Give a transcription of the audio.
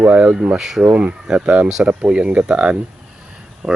Wild mushroom. At masarap po yan gataan.